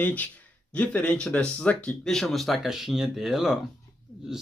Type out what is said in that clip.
Diferente dessas aqui. Deixa eu mostrar a caixinha dela, ó.